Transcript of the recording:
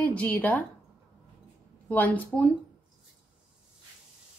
जीरा 1 स्पून।